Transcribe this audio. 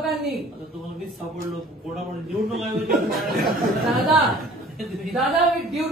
लोकांनी. आता तुम्हाला मीच सापडलो कोणामुळे निवडणूक आयोगाची. दादा, दादा, with due.